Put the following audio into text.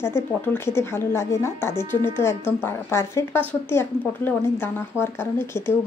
যাদের পটল খেতে ভালো লাগে না তাদের জন্য তো একদম পারফেক্ট, বা সত্যি এখন পটলে অনেক দানা হওয়ার কারণে খেতেও।